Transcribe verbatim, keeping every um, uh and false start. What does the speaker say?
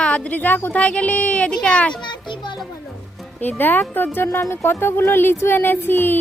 আদ্রিজা কোথায় গেলি? এদিকে আয়। কি বলো বলো। এই দেখ, তোর জন্য আমি কতগুলো লিচু এনেছি।